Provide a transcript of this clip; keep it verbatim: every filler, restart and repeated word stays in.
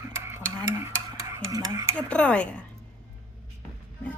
ประมาณนี้ เห็นไหม เรียบร้อยค่ะ เนี่ย